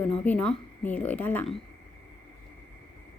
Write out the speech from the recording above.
เนาะพี่เนาะนี่เลยด้านหลัง